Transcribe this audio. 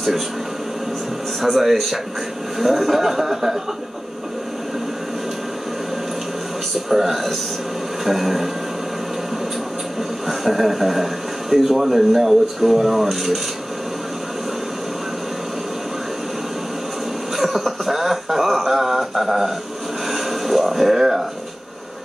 してるでしょ。サザエシャック。 Surprise. He's wondering now what's going on here. Wow. Yeah.